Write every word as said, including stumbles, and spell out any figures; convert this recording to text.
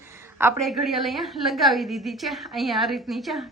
આપણે ઘડિયાળ અહીંયા લગાવી દીધી છે, અહીંયા આ રીતની છે.